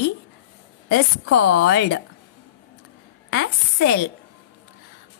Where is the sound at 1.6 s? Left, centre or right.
Left.